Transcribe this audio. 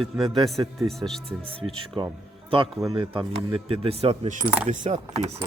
Не 10 тисяч цим свічкам. Так, вони там їм не 50, не 60 тисяч.